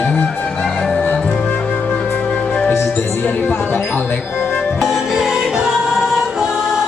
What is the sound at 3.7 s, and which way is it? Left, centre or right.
Speech, left.